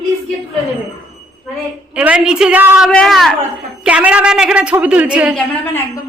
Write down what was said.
Please গিয়ে তুলে নেবে, মানে। এবার নিচে যাওয়া হবে। ক্যামেরাম্যান এখানে ছবি তুলছে। ক্যামেরাম্যান একদম।